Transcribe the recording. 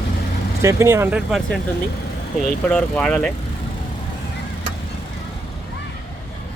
Stepney 100% ఉంది. ఇగో ఇప్పటివరకు వాడలే.